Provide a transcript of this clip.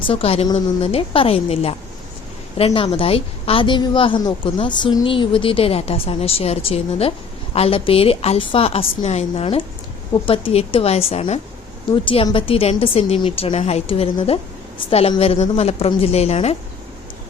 കാര്യങ്ങളൊന്നും തന്നെ പറയുന്നില്ല. രണ്ടാമതായി ആദ്യ വിവാഹം നോക്കുന്ന സുന്നി യുവതിയുടെ ഡാറ്റാസാണ് ഷെയർ ചെയ്യുന്നത്. ആളുടെ പേര് അൽഫ അസ്ന എന്നാണ്. 38 വയസ്സാണ്. 152 സെൻറ്റിമീറ്ററാണ് ഹൈറ്റ് വരുന്നത്. സ്ഥലം വരുന്നത് മലപ്പുറം ജില്ലയിലാണ്.